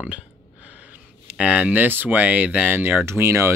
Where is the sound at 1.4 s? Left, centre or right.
Right.